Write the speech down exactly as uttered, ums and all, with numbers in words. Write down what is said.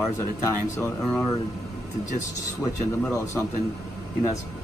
At a time. So in order to just switch in the middle of something, you know, that's.